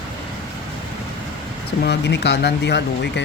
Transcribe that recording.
Sa mga ginikanan diha, luoy kay.